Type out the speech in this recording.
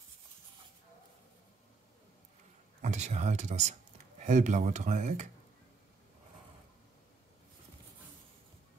Und ich erhalte das hellblaue Dreieck.